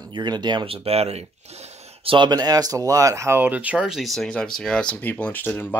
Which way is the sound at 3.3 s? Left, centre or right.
Right.